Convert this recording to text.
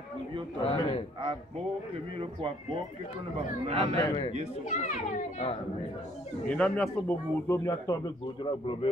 Viwo tɔ. Amen. Agbowo ke mi le ƒo agbowo keke ne ba hu na. Amen. Yesu Kristo be ŋkɔ. Amen. Mina míasɔ bubu do míatɔ be gbedodoɖa gblɔ be.